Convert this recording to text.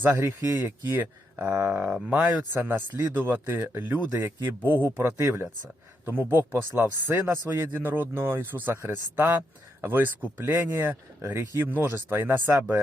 За гріхи, які маються наслідувати люди, які Богу противляться. Тому Бог послав Сина Свого єдинородного Ісуса Христа во искупление гріхів множества і на себе.